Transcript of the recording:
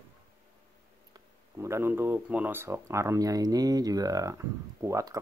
Kemudian untuk monoshock armnya ini juga kuat.